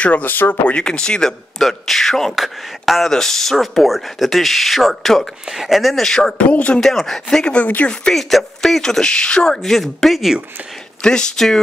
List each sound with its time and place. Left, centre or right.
0.0 s speech: left
0.7 s speech: centre
1.6 s speech: centre
6.0 s speech: centre
6.3 s speech: left
6.8 s speech: centre
7.4 s speech: left
8.1 s speech: centre
11.0 s speech: centre